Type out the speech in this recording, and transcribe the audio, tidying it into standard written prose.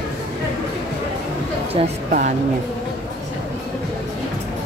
Sa Espanya.